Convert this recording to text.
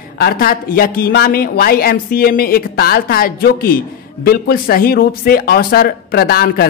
अर्थात यकीमा में YMCA में एक ताल था जो कि बिल्कुल सही रूप से अवसर प्रदान कर।